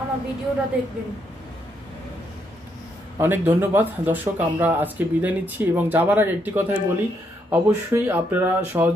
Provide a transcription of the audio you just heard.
আমার ভিডিওটা দেখবেন। অনেক ধন্যবাদ দর্শক, আমরা আজকে বিদায় নিচ্ছি এবং যাবার আগে একটি কথাই বলি, অবশ্যই আপনারা।